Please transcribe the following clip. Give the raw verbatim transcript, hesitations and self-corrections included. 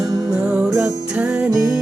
เอารักแท้นี้